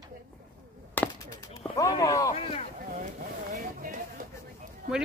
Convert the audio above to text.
What